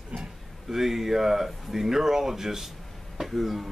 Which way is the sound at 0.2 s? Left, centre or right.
Centre.